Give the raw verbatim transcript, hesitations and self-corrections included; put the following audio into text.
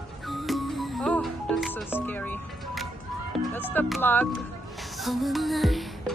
Oh, that's so scary. That's the plug. 어느 날.